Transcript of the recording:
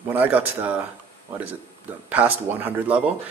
When I got to the, what is it, the past 100 level,